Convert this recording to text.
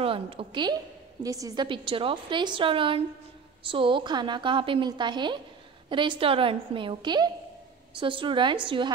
Okay, this is the picture of restaurant. So खाना कहाँ पे मिलता है? रेस्टोरेंट में. Okay, so students, you have.